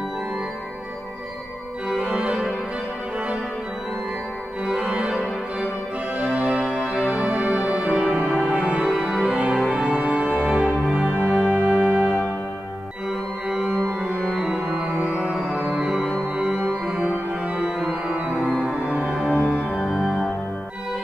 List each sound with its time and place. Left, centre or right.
2.0 s organ: right
4.6 s organ: right
6.1 s music: right
14.4 s music: centre
16.3 s music: right